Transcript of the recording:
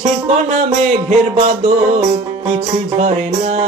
কণা মেঘের বাদল কিছুই ঝরে না।